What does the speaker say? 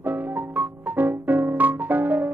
(no speech)